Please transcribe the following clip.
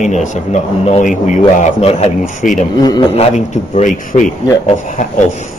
Of not knowing who you are, of not having freedom, of having to break free, of